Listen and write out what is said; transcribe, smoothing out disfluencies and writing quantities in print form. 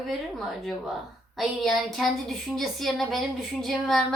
Verir mi acaba? Hayır yani kendi düşüncesi yerine benim düşüncemi vermez.